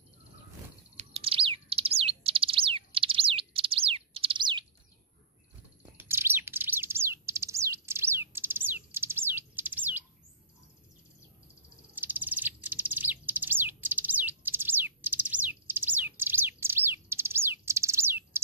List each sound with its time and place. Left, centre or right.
0.9 s bird: right
5.9 s bird: centre
11.9 s bird: centre